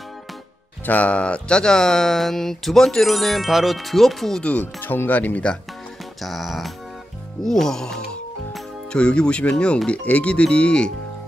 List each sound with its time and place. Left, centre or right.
0.8 s speech: left; by 4.4 s centre
4.4 s speech: left
4.8 s speech: left
6.2 s music: centre
7.4 s speech: centre